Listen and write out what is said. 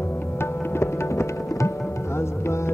از.